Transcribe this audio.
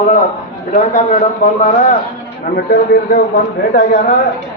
Priyanka madam ಬಂದಾರ, ನಮ್ಮ ವಿಠಲ್ ಬೀರ್ದೇವ್ ಬಂದು ಭೇಟಿ ಆಗ್ಯಾರ.